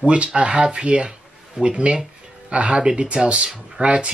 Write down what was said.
which I have here with me. I have the details right